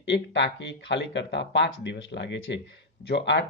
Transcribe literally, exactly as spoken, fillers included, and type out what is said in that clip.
એક ટાંકી ખાલી કરતા પાંચ દિવસ લાગે છે. જો આ